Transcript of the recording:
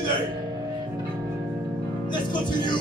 Let's continue.